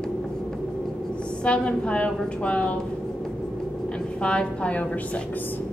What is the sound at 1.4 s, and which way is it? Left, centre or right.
A woman's voice, left.